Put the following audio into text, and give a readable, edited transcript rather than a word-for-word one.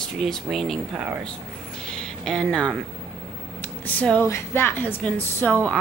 Waning powers. And so that has been so